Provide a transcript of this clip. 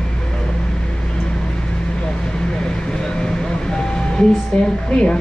Please stand clear.